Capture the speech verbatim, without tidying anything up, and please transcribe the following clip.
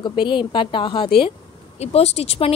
பெரிய இம்பேக்ட் ஆகாது. இப்போது ஸ்டிச் பண்ணி.